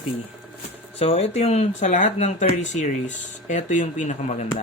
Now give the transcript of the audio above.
So, ito yung sa lahat ng 30 series, ito yung pinakamaganda.